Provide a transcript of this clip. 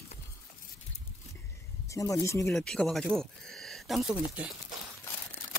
지난번 26일날 비가 와가지고 땅속은 이렇게.